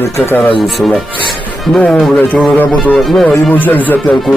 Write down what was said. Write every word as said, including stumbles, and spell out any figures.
Какая разница, нахуй. Ну, блядь, он работал, ну, его взяли за пьянку.